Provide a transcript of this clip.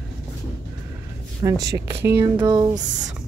Bunch of candles.